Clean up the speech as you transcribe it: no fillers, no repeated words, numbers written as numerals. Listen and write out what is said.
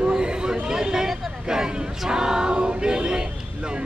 खिले कहीं छाँव मिले।